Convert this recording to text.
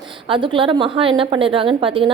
அதுக்குள்ளார மகா என்ன பண்ணிடுறாங்கன்னு பார்த்தீங்கன்னா,